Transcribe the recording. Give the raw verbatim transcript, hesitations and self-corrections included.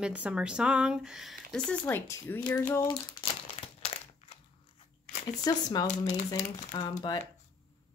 Midsummer Song. This is like two years old. It still smells amazing, um, but